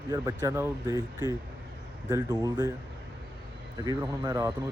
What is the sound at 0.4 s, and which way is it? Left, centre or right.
Speech, centre.